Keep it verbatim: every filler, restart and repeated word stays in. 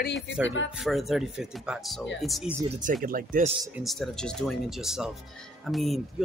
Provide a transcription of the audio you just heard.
thirty, for thirty, fifty baht. So Yeah. it's easier to take it like this instead of just doing it yourself. I mean, you.